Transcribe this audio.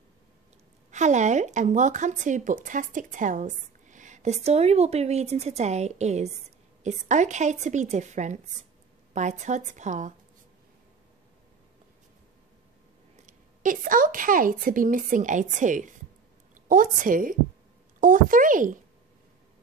Hello and welcome to Booktastic Tales. The story we'll be reading today is It's Okay to Be Different by Todd Parr. It's okay to be missing a tooth, or two, or three.